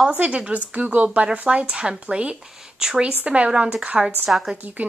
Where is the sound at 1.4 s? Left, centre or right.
Centre.